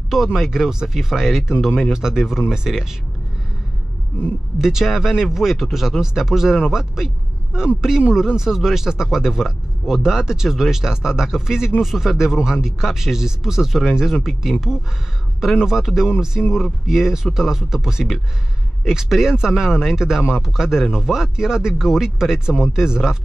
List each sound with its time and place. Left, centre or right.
0.3 s speech: centre
4.6 s speech: centre